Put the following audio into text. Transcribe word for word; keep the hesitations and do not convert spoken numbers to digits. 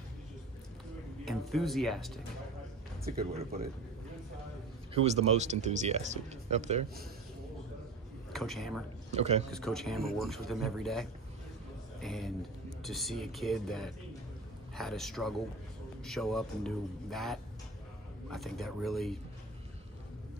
Enthusiastic. That's a good way to put it. Who was the most enthusiastic up there? Coach Hammer. Okay. Because Coach Hammer works with him every day. And to see a kid that had a struggle show up and do that, I think that really